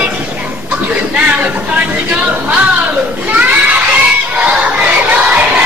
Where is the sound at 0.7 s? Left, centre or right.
Right.